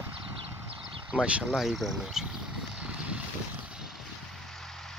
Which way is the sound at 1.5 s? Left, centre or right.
Centre.